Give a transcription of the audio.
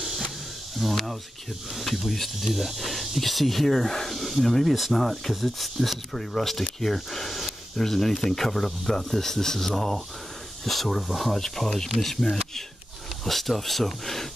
I know when I was a kid, people used to do that. You can see here, you know, maybe it's not, because this is pretty rustic here. There isn't anything covered up about this. This is all just sort of a hodgepodge mismatch of stuff. So